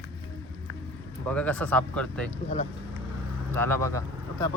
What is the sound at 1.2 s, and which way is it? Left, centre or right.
Speech, centre.